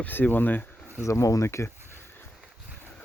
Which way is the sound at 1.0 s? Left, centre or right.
Left.